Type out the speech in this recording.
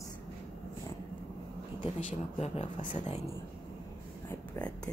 Yan. Dito na siya magbre-breakfast sa dining. I brought.